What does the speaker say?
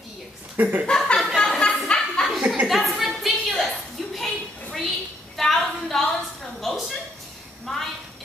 Years. That's ridiculous. You paid $3,000 for lotion? My